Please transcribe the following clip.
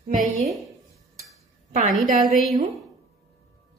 मैं ये पानी डाल रही हूँ।